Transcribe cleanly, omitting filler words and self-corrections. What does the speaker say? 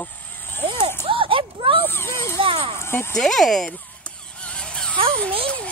Ew. It broke through that. It did. How mean.